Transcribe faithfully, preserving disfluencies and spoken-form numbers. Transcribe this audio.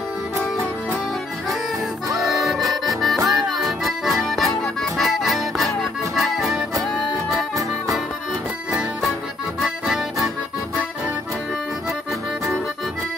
(no speech)